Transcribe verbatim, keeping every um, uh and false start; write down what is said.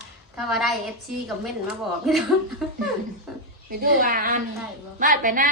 ถ้าว่าได้ เอฟ ซี ก็เม่นมาบอกพี่น้อง ไปดูว่าอัน ได้บ่ บ้านไปหน้า